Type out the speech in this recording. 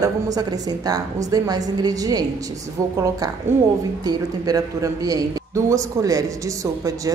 Agora vamos acrescentar os demais ingredientes. Vou colocar um ovo inteiro, temperatura ambiente, 2 colheres de sopa de